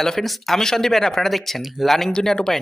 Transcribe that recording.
Hello friends, আমি সন্দীপ আর আপনারা দেখছেন লার্নিং দুনিয়া 2.